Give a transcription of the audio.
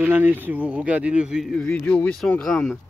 L'année, si vous regardez le vidéo, 800 grammes.